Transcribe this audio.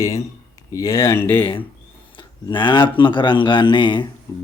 ఏ అండి, జ్ఞానాత్మక రంగాన్ని.